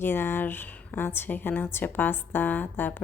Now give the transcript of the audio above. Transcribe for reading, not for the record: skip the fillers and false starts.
আর আছে এখানে হচ্ছে পাস্তা, তারপর।